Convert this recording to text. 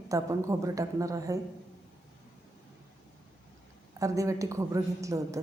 आता आपण खोबरं टाकणार आहे. अर्धी वाटी खोबरं घेतलं होतं.